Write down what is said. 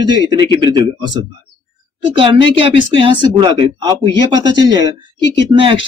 वृद्धि, इतने की वृद्धि होगी औसत भार। तो करने के आप इसको यहाँ से गुणा करें, आपको ये पता चल जाएगा कि कितना।